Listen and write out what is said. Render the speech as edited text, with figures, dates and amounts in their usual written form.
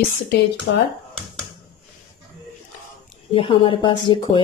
इस स्टेज पर यह हमारे पास ये खोया।